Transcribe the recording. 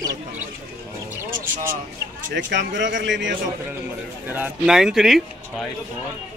एक काम करो, अगर लेनी है तो 93 54।